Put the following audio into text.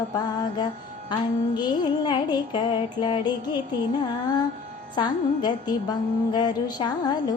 పాగా అంగీలడికట్లడిగి తినా సంగతి బంగారు శాలు.